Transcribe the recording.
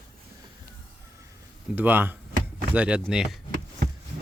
Два зарядних.